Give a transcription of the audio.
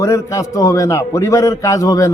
ঘরের কাজ তো হবে না, পরিবারের কাজ হবে না।